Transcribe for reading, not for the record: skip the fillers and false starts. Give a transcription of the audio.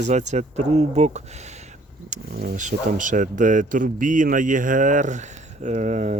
Трубок. Що там ще? Турбіна, ЄГР.